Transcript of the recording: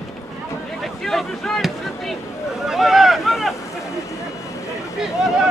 Все убежали, все три.